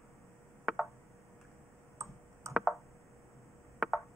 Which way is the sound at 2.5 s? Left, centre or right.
Right.